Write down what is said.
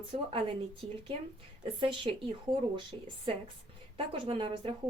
Але не тільки, це ще і хороший секс. Також вона розраховує.